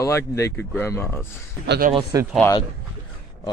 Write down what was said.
I like naked grandmas. I was so tired.